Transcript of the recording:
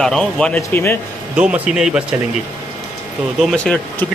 रहा हूँ। 1 HP में 2 मशीनें ही बस चलेंगी, तो 2 मशीनें चूँकि।